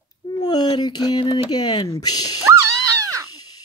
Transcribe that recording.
Water cannon again.